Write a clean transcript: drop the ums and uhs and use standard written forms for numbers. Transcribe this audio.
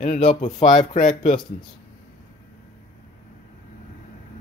Ended up with 5 cracked pistons.